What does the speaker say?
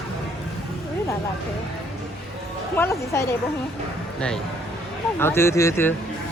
อุ้ยน่ารักเลยว่าเราสิใส่ได้บ่ฮะ ได้ เอาถือถือถือ